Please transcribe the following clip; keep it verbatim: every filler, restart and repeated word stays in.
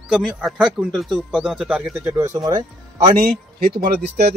कमी अठरा क्विंटलचं उत्पादनाचं टार्गेट त्याच्या डोळ्यासमोर आहे. आणि हे तुम्हाला दिसत आहे.